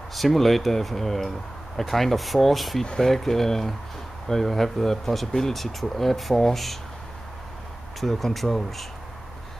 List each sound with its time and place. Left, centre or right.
0.1 s speech: centre
2.8 s speech: centre
8.0 s speech: centre